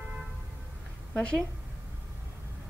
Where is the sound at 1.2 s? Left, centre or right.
Centre.